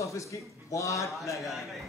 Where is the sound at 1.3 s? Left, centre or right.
Centre.